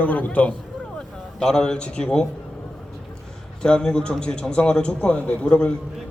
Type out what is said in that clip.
으로부터 나라를 지키고 대한민국 정치의 정상화를 촉구하는 데 노력을.